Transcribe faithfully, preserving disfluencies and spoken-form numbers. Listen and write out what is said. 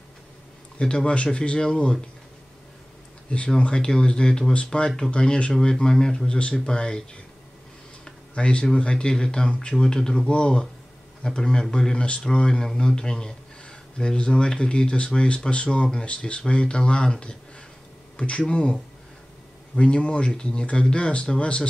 Это ваша физиология. Если вам хотелось до этого спать, то, конечно, в этот момент вы засыпаете. А если вы хотели там чего-то другого, например, были настроены внутренне, реализовать какие-то свои способности, свои таланты, почему вы не можете никогда оставаться